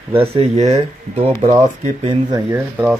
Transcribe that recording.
वैसे ये दो ब्रास की पिन्स हैं, ये ब्रास।